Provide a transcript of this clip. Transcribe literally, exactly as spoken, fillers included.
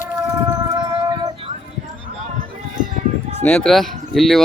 ಸ್ನೇಹಿತರೆ, ಇಲ್ಲಿ.